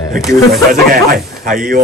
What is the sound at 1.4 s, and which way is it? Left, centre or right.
Speech, right.